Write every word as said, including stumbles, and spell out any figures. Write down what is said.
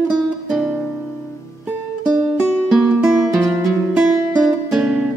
(no speech)